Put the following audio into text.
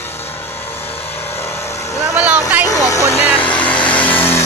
แล้วมาลองใกล้หัวคนเนี่ย